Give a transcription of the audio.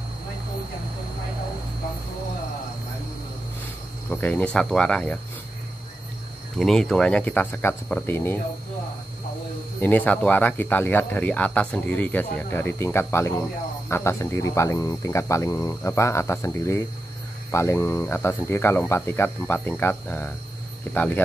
Oke, ini satu arah ya. Ini hitungannya kita sekat seperti ini. Ini satu arah kita lihat dari atas sendiri guys ya, dari tingkat paling atas sendiri, paling tingkat paling apa atas sendiri, paling atas sendiri. Kalau 4 tingkat, 4 tingkat. Nah, kita lihat.